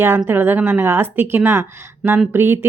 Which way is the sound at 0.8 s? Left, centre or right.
Right.